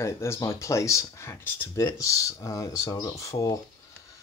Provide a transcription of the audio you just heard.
Okay, there's my plaice hacked to bits. So I've got four